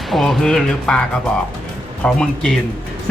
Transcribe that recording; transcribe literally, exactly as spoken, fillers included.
โอฮือหรือปลากระบอกของเมืองจีน